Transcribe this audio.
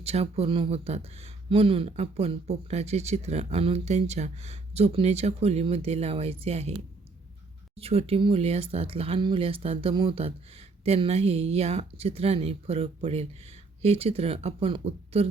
इच्छा पूर्ण होतात. म्हणून आपण पोपटाचे चित्र आणून त्यांच्या झोपण्याच्या खोलीमध्ये लावायचे आहे. छोटी मुले असतात, लहान मुले असतात, दमवतात, त्यांनाही या चित्राने फरक पडेल. हे चित्र आपण उत्तर.